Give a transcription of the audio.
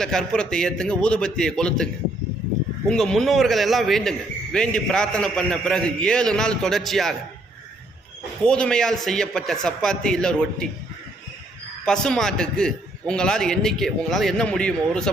கற்பூரத்தை ஏற்றுங்க, ஊதுபத்தியை கொளுத்துங்க. உங்கள் முன்னோர்கள் எல்லாம் வேண்டுங்க. வேண்டி பிரார்த்தனை பண்ண பிறகு 7 நாள் தொடர்ச்சியாக கோதுமையால் செய்யப்பட்ட சப்பாத்தி இல்லை ரொட்டி பசுமாட்டுக்கு உங்களால் என்ன முடியுமோ, ஒரு.